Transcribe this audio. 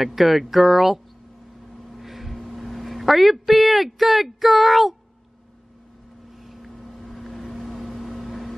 A good girl? Are you being a good girl?